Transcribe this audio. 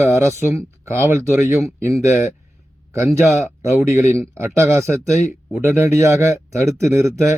அரசும் காவல்துறையும் இந்த கஞ்சா ரவுடிகளின் அட்டகாசத்தை உடனடியாக தடுத்து நிறுத்த.